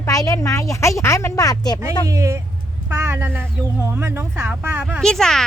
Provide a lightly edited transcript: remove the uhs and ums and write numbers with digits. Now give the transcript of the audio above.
ไปเล่นไม้ย้ายมันบาดเจ็บไม่ต้อง ป้านั่นน่ะอยู่หอมมันน้องสาวป้าป่ะ พี่สา